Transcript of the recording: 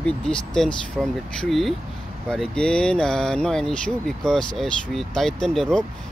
Bit distance from the tree, but again, not an issue because as we tighten the rope,